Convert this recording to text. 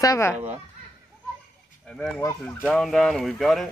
Cassava. And then once it's down, down, and we've got it,